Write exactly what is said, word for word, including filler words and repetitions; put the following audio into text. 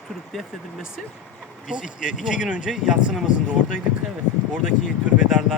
Götürüp defnedilmesi Biz iki, iki gün önce yatsı namazında oradaydık. Evet. Oradaki türbedarlar.